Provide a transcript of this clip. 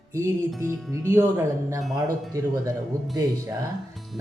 ಈ ರೀತಿ ವಿಡಿಯೋಗಳನ್ನು ಮಾಡುತ್ತಿರುವುದರ ಉದ್ದೇಶ.